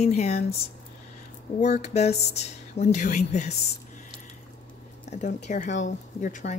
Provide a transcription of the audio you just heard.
Hands work best when doing this. I don't care how you're trying.